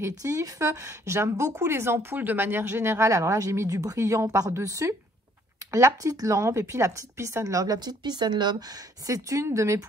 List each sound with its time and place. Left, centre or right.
0.0 s speech: right
9.0 s speech: right